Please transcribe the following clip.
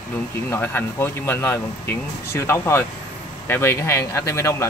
Vận chuyển nội thành phố Hồ Chí Minh thôi, vận chuyển siêu tốc thôi. Tại vì cái hàng ATM đông lạnh.